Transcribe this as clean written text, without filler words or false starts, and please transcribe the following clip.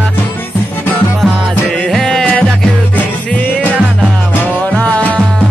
Fazer renda que eu te ensino a namorar.